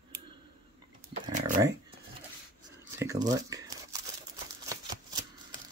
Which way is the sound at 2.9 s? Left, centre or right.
Centre.